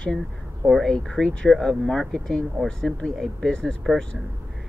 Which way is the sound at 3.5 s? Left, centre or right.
Centre.